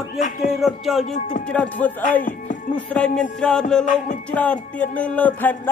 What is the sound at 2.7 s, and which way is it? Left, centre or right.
Speech, centre.